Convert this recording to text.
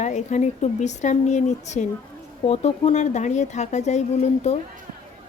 এখানে একটু বিশ্রাম নিয়ে নিচ্ছেন। কতক্ষণ আর দাঁড়িয়ে থাকা যায় বলুন তো?